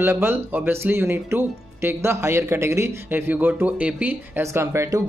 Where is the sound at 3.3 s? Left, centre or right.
Right.